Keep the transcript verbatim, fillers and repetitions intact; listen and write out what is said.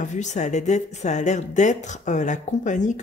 Vue, ça a l'air d'être euh, la compagnie.